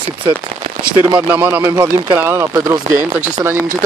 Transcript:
Asi před 4 dnama na mém hlavním kanále na Pedro's Game, takže se na něj můžete